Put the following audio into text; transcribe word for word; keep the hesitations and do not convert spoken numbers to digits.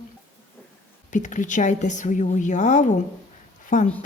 Підключайте свою уяву, фантазію.